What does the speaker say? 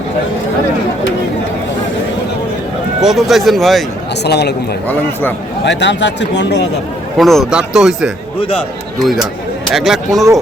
কত চাইছেন ভাই? আসসালামু আলাইকুম ভাই। ওয়ালাইকুম আসসালাম। ভাই, দাম চাচ্ছি 15,000। 15। দাঁত তো হয়েছে? দুই দাঁত। দুই দাঁত। 1 লাখ 15।